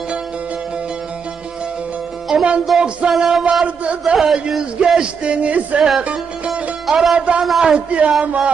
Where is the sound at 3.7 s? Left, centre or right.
Right.